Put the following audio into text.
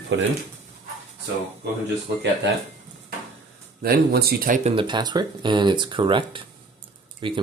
Put in. So go ahead and just look at that. Then once you type in the password and it's correct, we can